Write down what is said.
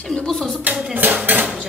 Şimdi bu sosu patateslerimize yapacağım.